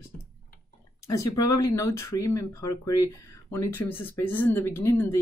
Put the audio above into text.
As you probably know, trim in PowerQuery only trims the spaces in the beginning and the